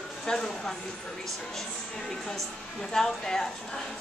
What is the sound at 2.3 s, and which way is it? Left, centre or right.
A woman's voice, centre.